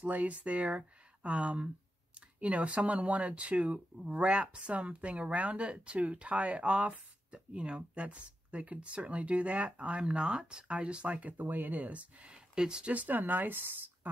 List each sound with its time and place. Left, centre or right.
0.0 s speech: right; by 12.9 s centre
12.9 s speech: right